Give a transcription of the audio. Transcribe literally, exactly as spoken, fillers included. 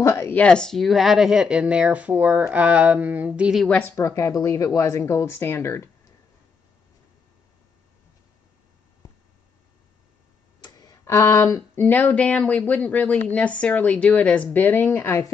Yes, you had a hit in there for um, Dede Westbrook, I believe it was, in Gold Standard. Um, no, Dan, we wouldn't really necessarily do it as bidding. I